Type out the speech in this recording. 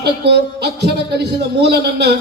ಅಕ್ಷರ ಕಲಿಸಿದ ಮೂಲ ನನ್ನ.